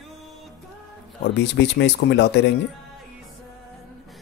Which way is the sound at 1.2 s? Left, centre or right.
Left.